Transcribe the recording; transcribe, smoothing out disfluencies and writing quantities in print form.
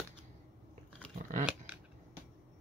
Alright.